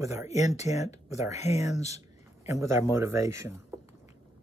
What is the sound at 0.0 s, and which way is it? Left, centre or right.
Speech, centre.